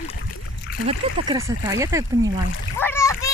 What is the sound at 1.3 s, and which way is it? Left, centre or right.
Speech, centre.